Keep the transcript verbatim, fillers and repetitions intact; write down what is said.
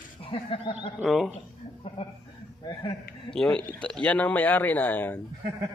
Oh. Yung, yan ang may-ari na yan.